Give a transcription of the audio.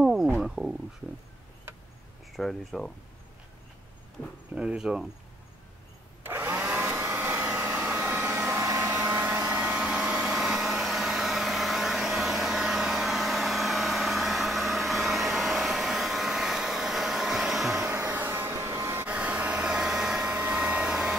Holy shit. Let's try this out. Try this out.